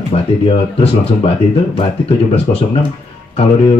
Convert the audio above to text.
Berarti dia terus langsung berarti itu berarti 1706 kalau di.